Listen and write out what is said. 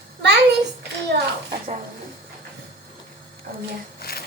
Ben istiyorum. Aç ağzını. Al ye.